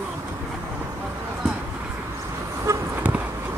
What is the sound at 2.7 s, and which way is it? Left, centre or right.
Toot, right.